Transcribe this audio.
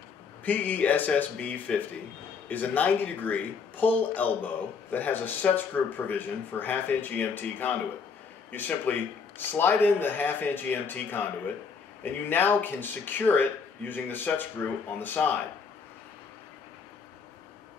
PESSB 50 is a 90-degree pull elbow that has a set screw provision for half-inch EMT conduit. You simply slide in the half-inch EMT conduit, and you now can secure it using the set screw on the side.